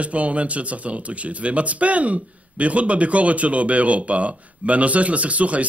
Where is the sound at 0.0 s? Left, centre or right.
Right.